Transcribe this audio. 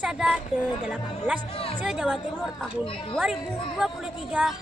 Wisata ke-18 se-Jawa Timur tahun 2023.